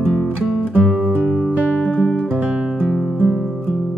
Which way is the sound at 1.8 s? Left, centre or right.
Centre.